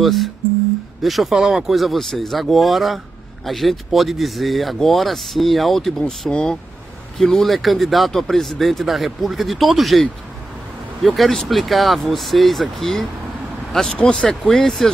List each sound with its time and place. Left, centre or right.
0.0 s speech: centre
13.9 s speech: centre
14.6 s speech: centre